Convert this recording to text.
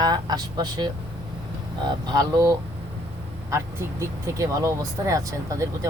আশপাশে ভালো আর্থিক দিক থেকে ভালো অবস্থানে আছেন তাদের প্রতি।